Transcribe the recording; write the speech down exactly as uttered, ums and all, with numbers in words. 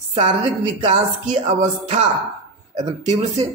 शारीरिक विकास की अवस्था एकदम तीव्र से।